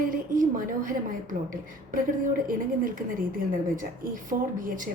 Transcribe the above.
ഈ മനോഹരമായ പ്ലോട്ടിൽ പ്രകൃതിയോട് ഇണങ്ങി നിൽക്കുന്ന രീതിയിൽ നിർമ്മിച്ച ഈ 4 BHK.